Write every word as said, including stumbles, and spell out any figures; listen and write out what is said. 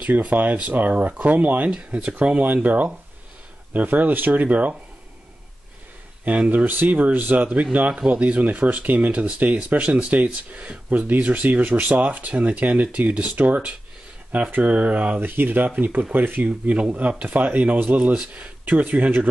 three oh fives are uh, chrome lined. It's a chrome lined barrel. They're a fairly sturdy barrel. And the receivers, uh, the big knock about these when they first came into the state, especially in the States, was these receivers were soft and they tended to distort after uh, they heated up, and you put quite a few, you know, up to five, you know, as little as two or three hundred.